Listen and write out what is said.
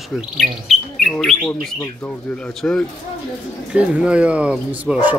هو الاخوان بالنسبة للدور ديال اتاي كاين هنايا بالنسبة لعشاق.